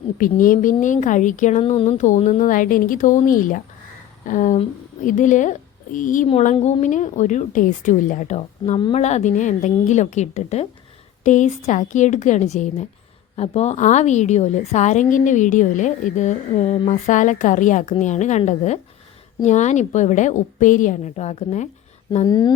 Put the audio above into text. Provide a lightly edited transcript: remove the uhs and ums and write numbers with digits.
പിന്നെയും പിന്നെയും കഴിക്കണമെന്നൊന്നും തോന്നുന്നതായിട്ട് എനിക്ക് തോന്നിയില്ല. ഇതിൽ ഈ മുളങ്കൂമ്പിന് ഒരു ടേസ്റ്റും ഇല്ല കേട്ടോ. നമ്മൾ അതിനെ എന്തെങ്കിലുമൊക്കെ ഇട്ടിട്ട് ടേസ്റ്റാക്കി എടുക്കുകയാണ് ചെയ്യുന്നത്. അപ്പോൾ ആ വീഡിയോയിൽ, സാരംഗിന്റെ വീഡിയോയിൽ ഇത് മസാല കറിയാക്കുന്നതാണ് കണ്ടത്. ഞാനിപ്പോൾ ഇവിടെ ഉപ്പേരിയാണ് കേട്ടോ ആക്കുന്നത്.